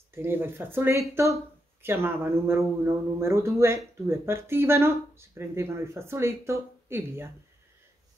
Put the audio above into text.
Teneva il fazzoletto, chiamava numero 1, numero 2, due partivano, si prendevano il fazzoletto e via.